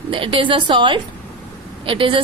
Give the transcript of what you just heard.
It is a salt. It is a